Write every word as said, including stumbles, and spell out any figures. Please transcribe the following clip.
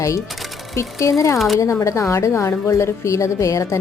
പിറ്റേന്ന് രാവിലെ നമ്മുടെ നാട് കാണുമ്പോൾ ഉള്ളൊരു ഫീൽ അത് വേറെ തന്നെ.